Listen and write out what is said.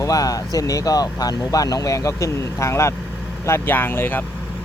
ราะว่าเส้นนี้ก็ผ่านหมู่บ้านหนองแวงก็ขึ้นทางลาดยางเลยครับ